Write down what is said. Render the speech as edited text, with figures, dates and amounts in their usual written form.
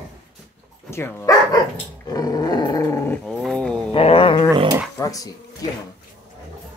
Come here, Oh, Roxy, come here, mama.